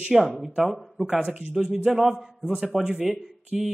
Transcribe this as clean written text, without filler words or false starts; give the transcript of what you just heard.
Ano. Então, no caso aqui de 2019, você pode ver que